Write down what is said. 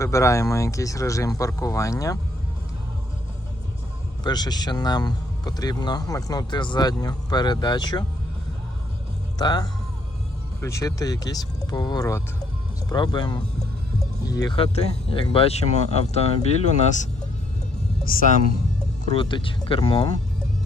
Вибираємо якийсь режим паркування. Пише, що нам потрібно вмикнути задню передачу та включити якийсь поворот. Спробуємо їхати. Як бачимо, автомобіль у нас сам крутить кермом.